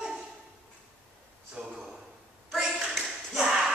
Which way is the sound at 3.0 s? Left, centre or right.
Centre.